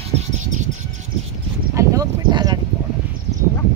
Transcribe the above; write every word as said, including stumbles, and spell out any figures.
ಅಲ್ಲಿ ಹೋಗ್ಬಿಟ್ಟು ಆ ಗಾಡಿ ತಗೊಳ್ಳೋದು.